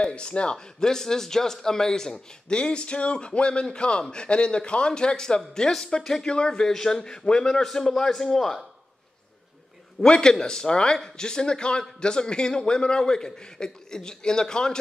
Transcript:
Now, this is just amazing. These two women come, and in the context of this particular vision, women are symbolizing what? Wickedness, all right? Just in the doesn't mean that women are wicked. In the context